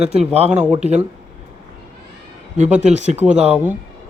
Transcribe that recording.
நேரத்தில் வாகன ஓட்டிகள் விபத்தில் சிக்குவதாகவும்.